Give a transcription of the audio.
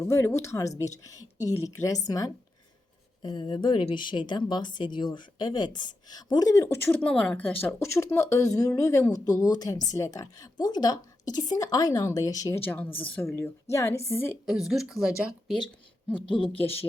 Böyle bu tarz bir iyilik resmen böyle bir şeyden bahsediyor. Evet. Burada bir uçurtma var arkadaşlar. Uçurtma özgürlüğü ve mutluluğu temsil eder. Burada ikisini aynı anda yaşayacağınızı söylüyor. Yani sizi özgür kılacak bir mutluluk yaşayacağınızı.